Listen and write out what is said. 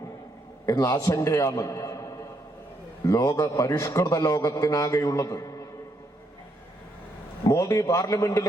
എന്ന ആശങ്കയാണ് പരിഷ്കൃത ലോകത്തിനാകെയുള്ളത്. മോദി പാർലമെന്റിൽ.